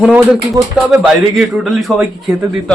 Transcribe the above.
এখন আমাদের কি করতে হবে, বাইরে গিয়ে টোটালি সবাইকে খেতে দিতে।